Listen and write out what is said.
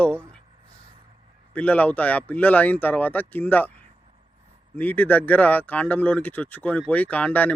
పిల్లలు అవుతాయి. ఆ పిల్లలు అయిన తర్వాత కింద నీటి దగ్గర కాండంలోనికి చొచ్చుకొని పోయి కాండాన్ని.